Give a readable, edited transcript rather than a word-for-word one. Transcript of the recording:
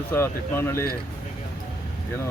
ದಿವಸ ತಿಟ್ಮಾನಹಳ್ಳಿ ಏನು.